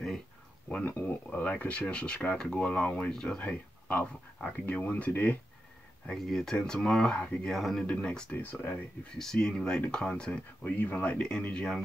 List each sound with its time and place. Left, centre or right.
0.7 s speech: centre
6.0 s speech: centre
7.8 s speech: centre
8.4 s speech: left
10.6 s speech: left